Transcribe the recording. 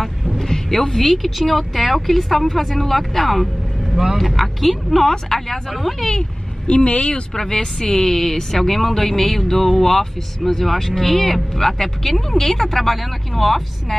Eu vi que tinha hotel que eles estavam fazendo lockdown. Bom. Aqui, nós, aliás, eu não olhei e-mails pra ver se alguém mandou e-mail do office, mas eu acho que, até porque ninguém tá trabalhando aqui no office, né?